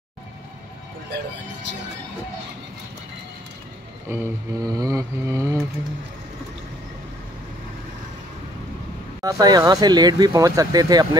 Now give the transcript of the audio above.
थोड़ा सा यहाँ से लेट भी पहुँच सकते थे अपने।